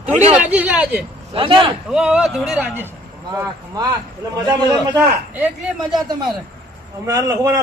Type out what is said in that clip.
ધૂળી રાજી છે આજે. હવે હવે ધૂળી રાજી છે. એટલે મજા મજા મજા. એકલી મજા તમારે. હમણાં લખવાના.